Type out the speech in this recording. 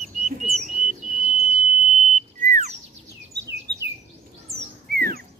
(no speech)